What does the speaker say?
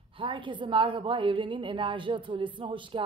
Herkese merhaba, Evrenin Enerji Atölyesi'ne hoş geldiniz.